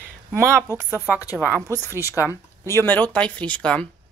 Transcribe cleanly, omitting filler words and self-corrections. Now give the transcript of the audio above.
Mă apuc să fac ceva. Am pus frișca. Eu mereu tai frișca.